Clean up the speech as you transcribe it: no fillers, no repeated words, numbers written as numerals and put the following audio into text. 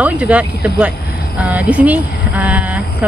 Tahun juga kita buat di sini.